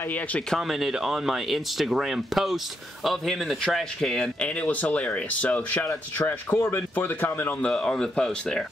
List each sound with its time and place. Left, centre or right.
0.6 s speech: centre; by 7.5 s left
7.6 s speech: centre